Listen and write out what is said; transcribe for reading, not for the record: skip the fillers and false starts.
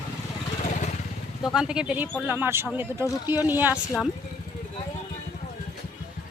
দোকান থেকে বেরিয়ে পড়লাম, আর সঙ্গে দুটো রুটিও নিয়ে আসলাম।